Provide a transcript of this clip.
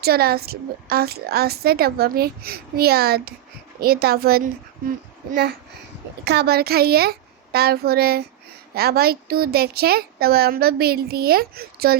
চলে আসছে। তারপর আমি রিয়াদ তারপর না খাবার খাইয়ে তারপরে আবার একটু দেখে তারপর আমরা বিল দিয়ে চলে।